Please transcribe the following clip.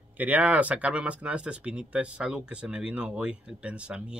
Quería sacarme más que nada esta espinita, es algo que se me vino hoy, el pensamiento.